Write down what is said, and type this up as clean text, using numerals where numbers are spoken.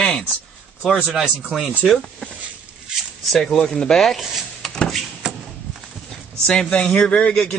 Chains. Floors are nice and clean too. Let's take a look in the back. Same thing here, very good.